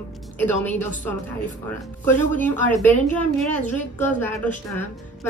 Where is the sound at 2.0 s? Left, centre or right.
Centre.